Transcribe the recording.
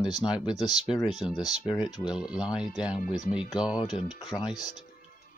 This night with the Spirit, and the Spirit will lie down with me, God and Christ.